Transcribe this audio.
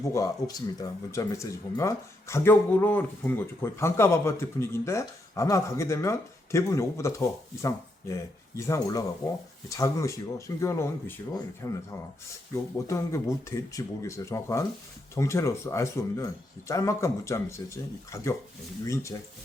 정보가 없습니다. 문자 메시지 보면 가격으로 이렇게 보는 거죠. 거의 반값 아파트 분위기인데 아마 가게 되면 대부분 요것보다 더 이상, 이상 올라가고 작은 글씨로 숨겨놓은 글씨로 이렇게 하는 상황. 이거 어떤 게 뭐 될지 모르겠어요. 정확한 정체를 알 수 없는 이 짤막한 문자 메시지, 이 가격, 유인책.